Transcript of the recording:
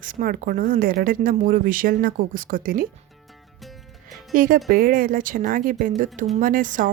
Mix ಮಾಡಿಕೊಂಡು ಒಂದು 2ರಿಂದ 3 ವಿಷಲ್ನ ಕೂಗಿಸ್ಕೊತೀನಿ. ಈಗ ಬೇಳೆ ಎಲ್ಲ ಚೆನ್ನಾಗಿ ಬೆಂದು ತುಂಬಾ ಸಾಫ್ಟ್.